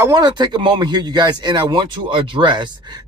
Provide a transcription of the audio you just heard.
I want to take a moment here, you guys, and I want to address